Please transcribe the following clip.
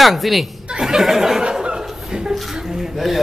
Sini.